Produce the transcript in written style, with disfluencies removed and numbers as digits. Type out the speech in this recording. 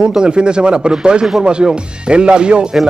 Juntos en el fin de semana, pero toda esa información él la vio en la